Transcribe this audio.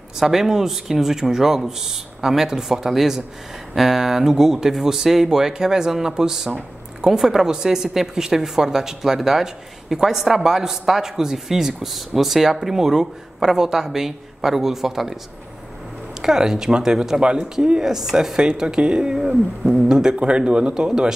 Sabemos que nos últimos jogos, a meta do Fortaleza, no gol, teve você e Boeck revezando na posição. Como foi para você esse tempo que esteve fora da titularidade e quais trabalhos táticos e físicos você aprimorou para voltar bem para o gol do Fortaleza? Cara, a gente manteve o trabalho que é feito aqui no decorrer do ano todo.